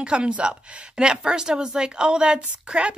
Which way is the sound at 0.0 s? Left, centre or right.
Centre.